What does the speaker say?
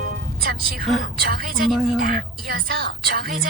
잠시 후 좌회전입니다. 이어서 좌회전.